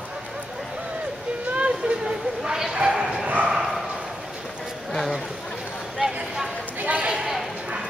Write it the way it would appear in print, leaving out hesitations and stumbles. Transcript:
Ah.